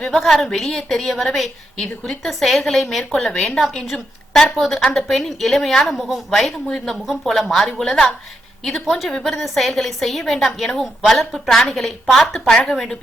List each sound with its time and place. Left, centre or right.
0.0 s a woman's voice: centre
3.0 s a woman's voice: centre
4.5 s a woman's voice: centre
6.7 s a woman's voice: centre